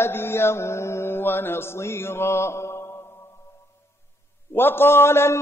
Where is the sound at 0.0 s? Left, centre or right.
Left.